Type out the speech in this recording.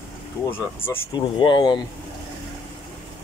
Тоже за штурвалом.